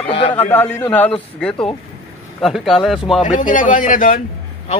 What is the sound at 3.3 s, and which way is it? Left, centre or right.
Speech, left.